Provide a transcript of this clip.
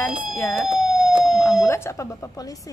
Ya. Ambulans apa bapak polisi?